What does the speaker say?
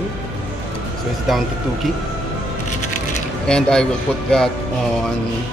So it's down to 2 key. And I will put that on.